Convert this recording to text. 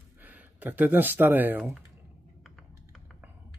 Tak to je ten starý, jo.